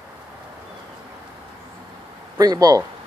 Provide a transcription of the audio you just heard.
Bring the ball.